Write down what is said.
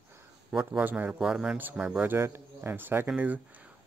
What was my requirements, my budget, and second is